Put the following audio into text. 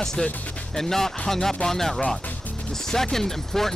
It and not hung up on that rock. The second important